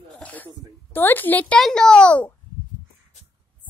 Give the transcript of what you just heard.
Don't little low.